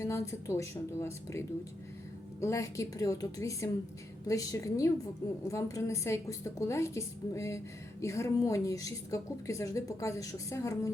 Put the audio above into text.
Фінанси точно до вас прийдуть. Легкий період. От 8 ближчих днів вам принесе якусь таку легкість і гармонію. Шістка кубків завжди показує, що все гармонійно.